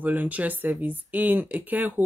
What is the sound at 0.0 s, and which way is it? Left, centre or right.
Speech, right.